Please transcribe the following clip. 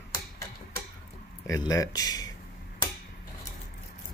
A latch.